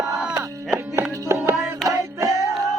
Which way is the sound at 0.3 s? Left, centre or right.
Right.